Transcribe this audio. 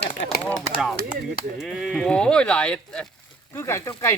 โอ้ ผู้สาว โอ้ย หลาย คือกันกับไก่